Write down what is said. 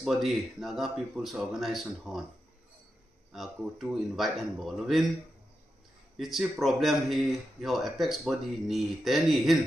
Body Naga People's Organization hon CoTU invite ahin bol uvin. Hiche problem hi eiho apex body ni teni hin.